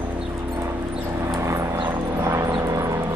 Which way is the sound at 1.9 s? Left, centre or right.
Right.